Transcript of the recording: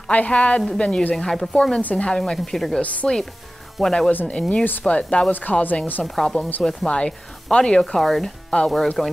I had been using high performance and having my computer go to sleep when I wasn't in use, but that was causing some problems with my audio card where I was going